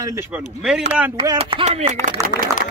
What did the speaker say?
ልሽ በሉ። ሜሪላንድ, we are coming.